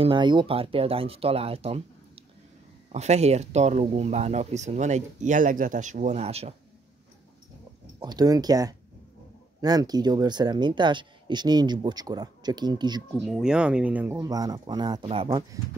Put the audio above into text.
Én már jó pár példányt találtam. A fehér tarlógombának viszont van egy jellegzetes vonása. A tönkje nem kígyóbőrszerem mintás, és nincs bocskora, csak ilyen kis gumója, ami minden gombának van általában.